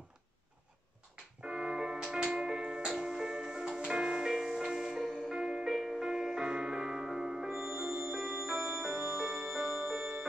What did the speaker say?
(no speech)